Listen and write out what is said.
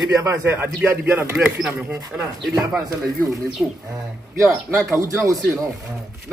Ebi ɛmfa sɛ ade bi na mmerɛ afi na me ho, ɛna ebi ɛmfa sɛ mawie o, mekɔ bi a na ka wogyina hɔ sei no.